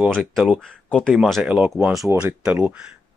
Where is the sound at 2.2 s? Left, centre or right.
Centre.